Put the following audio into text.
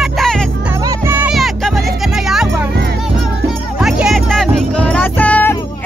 Esta botella, como dice que no hay agua. Aquí está mi corazón.